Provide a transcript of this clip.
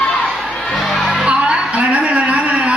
เอาละ อะไรนะเป็นอะไรนะเป็นอะไรนะ